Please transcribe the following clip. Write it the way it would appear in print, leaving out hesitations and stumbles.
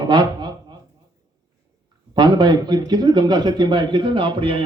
બાપ પાનબાઈ કીધું, ગંગા સતીબાઈ કીધું ને, આપણી અહીંયા.